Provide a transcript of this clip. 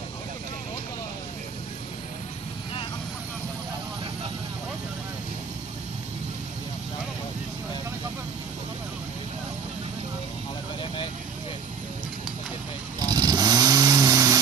Ale bereme, že v podstatě Bčka.